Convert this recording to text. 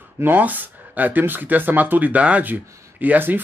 Nós temos que ter essa maturidade e essa